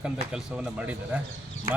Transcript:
ಕೆಲಸವನ್ನು ಮಾಡಿದ್ದಾರೆ.